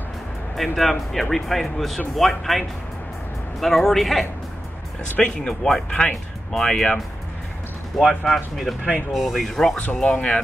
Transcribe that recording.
And yeah, repainted with some white paint that I already had. And speaking of white paint, my wife asked me to paint all of these rocks along our